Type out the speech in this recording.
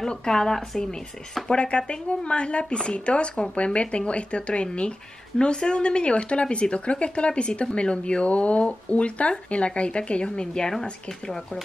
Cada 6 meses. Por acá tengo más lapicitos. Como pueden ver, tengo este otro de NYX. No sé dónde me llegó estos lapicitos. Creo que estos lapicitos me lo envió Ulta en la cajita que ellos me enviaron. Así que este lo voy a colocar.